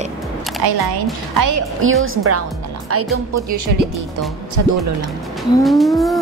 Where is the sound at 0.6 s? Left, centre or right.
Right.